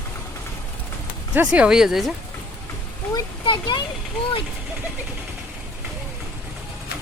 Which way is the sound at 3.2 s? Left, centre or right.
Left.